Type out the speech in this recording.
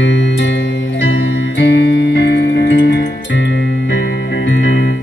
(no speech)